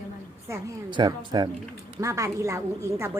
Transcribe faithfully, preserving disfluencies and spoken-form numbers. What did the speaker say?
แซ่บแห้ง แซ่บแซ่บ มาบ้านอีหลาอุงอิงถ้าบ่